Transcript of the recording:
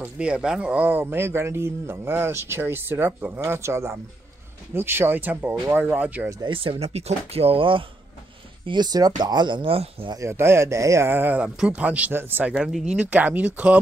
Bây giờ bán mấy grenadine lẫn cherry syrup lẫn cho làm nước sôi Temple Roy Rogers để 7 Up với Coke vô á, với syrup đỏ lẫn á, rồi tới để làm fruit punch nữa, xài grenadine với nước cam với nước cơm.